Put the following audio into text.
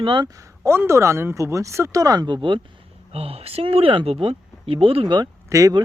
하지만 온도라는 부분, 습도라는 부분, 식물이라는 부분, 이 모든 걸 대입을.